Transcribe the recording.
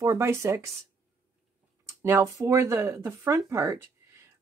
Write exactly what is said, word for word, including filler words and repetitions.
Four by six. Now for the, the front part,